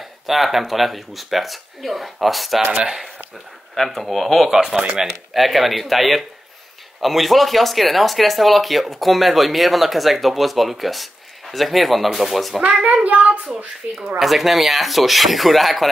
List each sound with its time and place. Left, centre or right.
0.0 s speech: centre
2.7 s speech: right
3.7 s speech: centre
12.8 s a child's voice: right
14.2 s speech: centre